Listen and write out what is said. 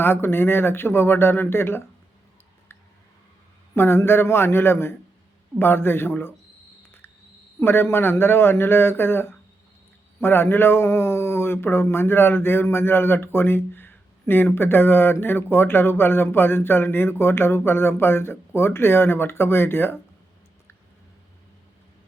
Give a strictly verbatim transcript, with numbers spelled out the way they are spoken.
నాకు నేనే రక్షింపబడ్డానంటే ఎట్లా? మనందరము అన్యులమే భారతదేశంలో. మరి మనందరం అన్యులమే కదా. మరి అన్యులము ఇప్పుడు మందిరాలు, దేవుని మందిరాలు కట్టుకొని నేను పెద్దగా, నేను కోట్ల రూపాయలు సంపాదించాలి, నేను కోట్ల రూపాయలు సంపాదించాలి, కోట్లు ఏమైనా పట్టుకపోయేటియా?